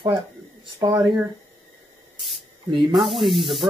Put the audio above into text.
flat spot here. Now you might want to use a